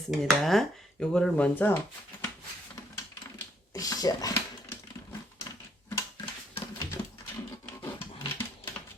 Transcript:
습니다. 요거를 먼저.